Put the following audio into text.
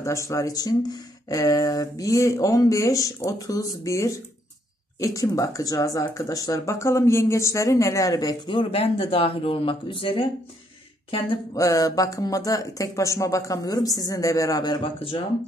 Arkadaşlar için 15-31 Ekim bakacağız arkadaşlar. Bakalım yengeçleri neler bekliyor. Ben de dahil olmak üzere. Kendi bakınmada tek başıma bakamıyorum. Sizinle beraber bakacağım.